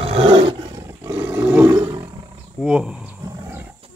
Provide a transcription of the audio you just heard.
우와. 우와.